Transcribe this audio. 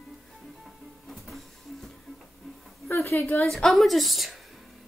Okay guys, I'm gonna just.